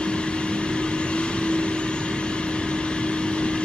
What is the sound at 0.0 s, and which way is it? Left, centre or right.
Vehicle, left.